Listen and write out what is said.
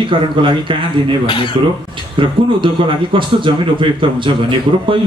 करणको लागि कहाँ दिने भन्ने कुरो र कुन उद्योगको लागि कस्तो जमिन उपयुक्त हुन्छ भन्ने कुरो पहिलो।